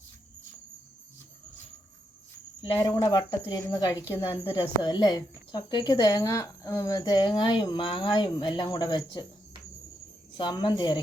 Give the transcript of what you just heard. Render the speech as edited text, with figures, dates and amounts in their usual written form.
എല്ലാവരും കൂടെ വട്ടത്തിലിരുന്ന് കഴിക്കുന്ന എന്ത് രസമല്ലേ. ചക്കയ്ക്ക് തേങ്ങായും മാങ്ങായും എല്ലാം കൂടെ വെച്ച് ചമ്മന്തി.